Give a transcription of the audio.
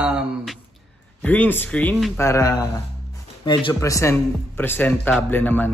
Green screen para medyo presentable naman.